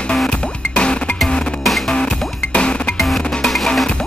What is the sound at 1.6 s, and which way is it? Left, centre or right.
Music, centre.